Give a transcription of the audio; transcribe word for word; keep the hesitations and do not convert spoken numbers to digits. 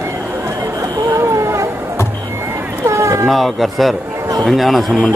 Thirunavukkarasar Thirugnana Sambandar.